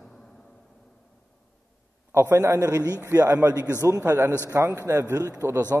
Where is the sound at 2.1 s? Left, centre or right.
Right.